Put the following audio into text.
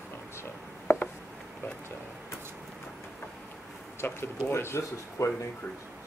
Fund, so, but it's up to the boys. This is quite an increase.